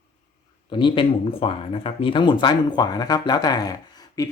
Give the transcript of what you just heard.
ตัวนี้เป็นหมุนขวานะครับ มีทั้งหมุนซ้ายหมุนขวานะครับ แล้วแต่